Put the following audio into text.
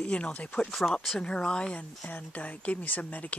You know, they put drops in her eye and gave me some medication.